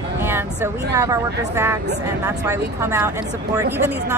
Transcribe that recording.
And so we have our workers' backs, and that's why we come out and support even these